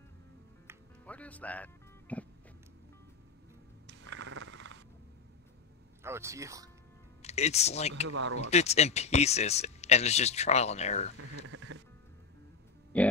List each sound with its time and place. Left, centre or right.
1.0 s speech: centre
3.8 s a sound: right
6.0 s speech: centre
7.2 s speech: left
11.1 s a sound: right
11.5 s music: right
12.9 s speech: centre